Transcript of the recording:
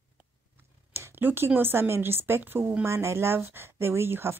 Looking awesome and respectful woman. I love the way you have.